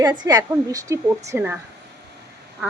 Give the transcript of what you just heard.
গেছে, এখন বৃষ্টি পড়ছে না।